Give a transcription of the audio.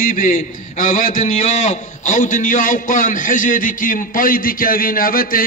Bê. Eva dinya, ew dinya ew qa em hijê dikîn, pay dikevîn, eve te.